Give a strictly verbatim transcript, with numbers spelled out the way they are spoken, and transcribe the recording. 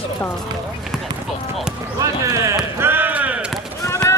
싶다.